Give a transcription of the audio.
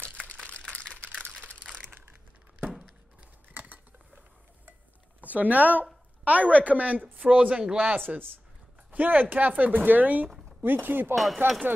So now I recommend frozen glasses. Here at Cafe Bageri, we keep our cocktail